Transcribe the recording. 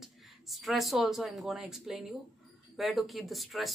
Stress also I'm gonna explain you where to keep the stress.